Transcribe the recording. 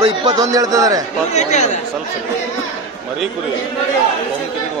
21 ಹೇಳ್ತಿದಾರೆ. ಸ್ವಲ್ಪ ಮರಿ ಕುರಿ.